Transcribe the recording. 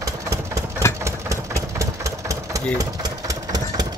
ये।